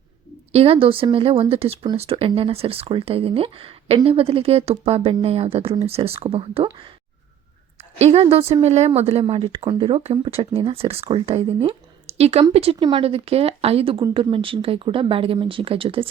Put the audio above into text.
ಈಗ ದೋಸೆ ಮೇಲೆ 1 ಟೀ ಸ್ಪೂನಷ್ಟು ಎಣ್ಣೆನ ಸೇರಿಸ್ಕೊಳ್ತಾ ಇದ್ದೀನಿ. ಎಣ್ಣೆ ಬದಲಿಗೆ ತುಪ್ಪ, ಬೆಣ್ಣೆ ಯಾವುದಾದ್ರೂ ನೀವು ಸೇರಿಸ್ಕೋಬಹುದು. ಈಗ ದೋಸೆ ಮೇಲೆ ಮೊದಲೇ ಮಾಡಿಟ್ಕೊಂಡಿರೋ ಕೆಂಪು ಚಟ್ನಿನ ಸೇರಿಸ್ಕೊಳ್ತಾ ಇದ್ದೀನಿ. ಈ ಕೆಂಪು ಚಟ್ನಿ ಮಾಡೋದಕ್ಕೆ 5 ಗುಂಟೂರು ಮೆಣಸಿನ್ಕಾಯಿ ಕೂಡ ಬ್ಯಾಡಗಿ ಮೆಣಸಿನ್ಕಾಯಿ ಜೊತೆ.